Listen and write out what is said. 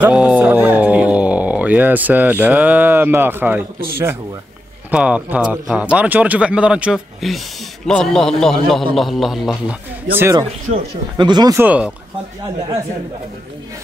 اوه يا سلام اخاي. الشهوة. با با با، راه نشوف، راه نشوف أحمد، راه نشوف. الله الله الله الله الله الله الله الله. سيروا. شوف شوف. نقوزو من فوق. يلا.